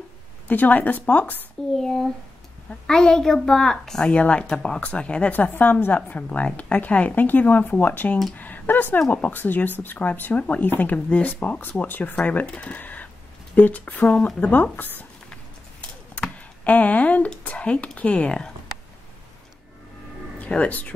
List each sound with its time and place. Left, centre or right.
0.5 s a woman's voice: left
1.7 s a child's voice: centre
4.1 s a woman's voice: centre
14.5 s speech: left
16.2 s a sound: left
17.4 s a woman's voice: left
20.3 s speech: left